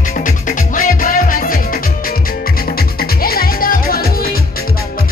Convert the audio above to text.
Ma ebo ẹrẹ se. Ena i da gualọ ui.